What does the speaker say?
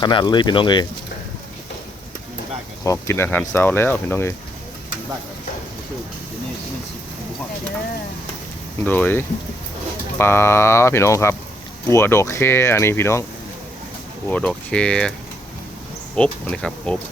ขนาดเลยพี่น้องเอ้ย ของกินอาหารเช้าแล้วพี่น้องเอ้ย โดย ปลาพี่น้องครับอัวดอกแคอันนี้พี่น้อง อัวดอกแค อบอันนี้ครับอบ